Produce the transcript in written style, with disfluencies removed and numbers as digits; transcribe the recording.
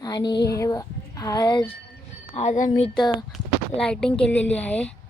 आणि आज आम्ही इथं लायटिंग केलेली आहे.